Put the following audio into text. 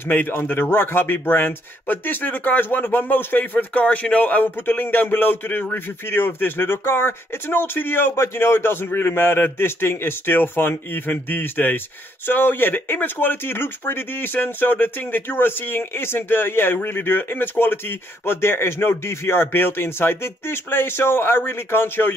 Made under the RocHobby brand. But this little car is one of my most favorite cars, you know. I will put the link down below to the review video of this little car. It's an old video, but you know, it doesn't really matter. This thing is still fun even these days. So yeah, the image quality looks pretty decent. So the thing that you are seeing isn't really the image quality, but there is no DVR built inside the display, so I really can't show you.